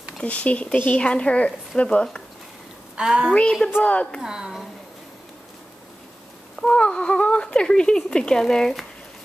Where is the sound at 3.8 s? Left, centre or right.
Left.